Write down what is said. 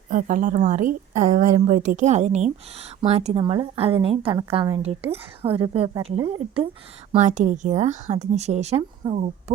Colour മാറി വരുമ്പോഴത്തേക്ക് അതിനെയും മാറ്റി നമ്മൾ അതിനെയും തണുക്കാൻ വേണ്ടിയിട്ട് ഒരു പേപ്പറിൽ ഇട്ട് മാറ്റി വയ്ക്കുക. അതിന് ശേഷം ഉപ്പും.